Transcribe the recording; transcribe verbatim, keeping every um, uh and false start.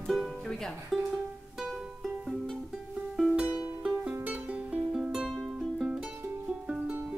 Here we go.